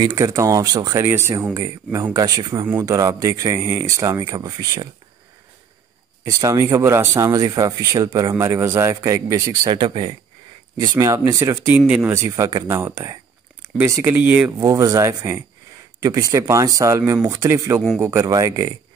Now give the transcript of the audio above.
उम्मीद करता हूँ आप सब खैरियत से होंगे। मैं हूँ काशिफ महमूद और आप देख रहे हैं Islamic hub official. Islamic hub और आसान वज़ीफ़ा ऑफिशियल पर हमारे वज़ाइफ़ का एक बेसिक सेटअप है जिसमें आपने सिर्फ़ 3 दिन वज़ीफ़ा करना होता है। बेसिकली ये वो वज़ाइफ़ हैं जो पिछले 5 साल में मुख्तलिफ़ लोगों को करवाए गए।